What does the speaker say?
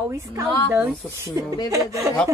O escaldante. Nossa Senhora. Bebedouro.